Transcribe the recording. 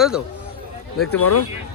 তাই তো দেখতে পারো।